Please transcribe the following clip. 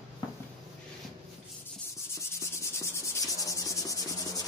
(no speech)